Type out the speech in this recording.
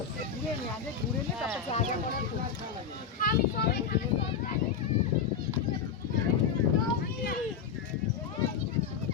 ঘুরে নে, আগে ঘুরে নে, তারপর যা যা করার।